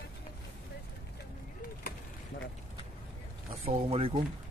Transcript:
Ассалому алейкум.